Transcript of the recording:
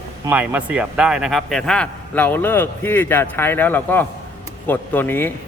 ใหม่มาเสียบได้นะครับ แต่ถ้าเราเลิกที่จะใช้แล้วเราก็ กดตัวนี้